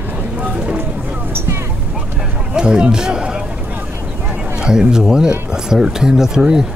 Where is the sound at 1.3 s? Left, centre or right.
Right.